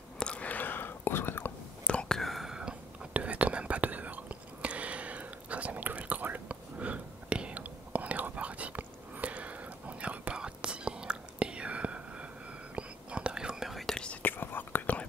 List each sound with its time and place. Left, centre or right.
0.2 s whispering: centre
1.9 s whispering: centre
3.1 s whispering: right; by 13.9 s centre
14.2 s whispering: left